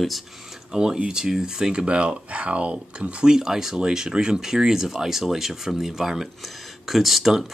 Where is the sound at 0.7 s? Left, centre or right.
Centre.